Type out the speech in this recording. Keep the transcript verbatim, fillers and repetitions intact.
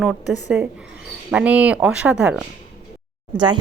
নড়তেছে, মানে অসাধারণ। যাই।